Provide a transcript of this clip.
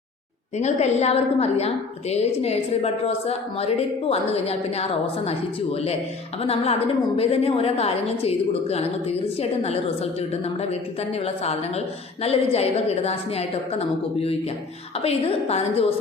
നിങ്ങൾക്ക് എല്ലാവർക്കും അറിയാം, പ്രത്യേകിച്ച് nursery bud rose മുരടിപ്പ് വന്നു കഴിഞ്ഞാൽ പിന്നെ ആ റോസ നശിച്ചു പോകും അല്ലേ? അപ്പോൾ നമ്മൾ അതിന് മുമ്പേ തന്നെ ഓരോ കാര്യങ്ങളും ചെയ്ത് കൊടുക്കുകയാണെങ്കിൽ തീർച്ചയായിട്ടും നല്ല റിസൾട്ട് കിട്ടും. നമ്മുടെ വീട്ടിൽ തന്നെയുള്ള സാധനങ്ങൾ നല്ലൊരു ജൈവ കീടനാശിനിയായിട്ടൊക്കെ നമുക്ക് ഉപയോഗിക്കാം. അപ്പോൾ ഇത് 15 ദിവസം.